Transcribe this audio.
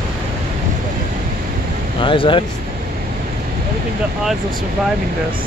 All right, Zach. What do you think the odds of surviving this?